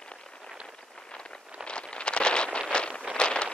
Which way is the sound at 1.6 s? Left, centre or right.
Centre.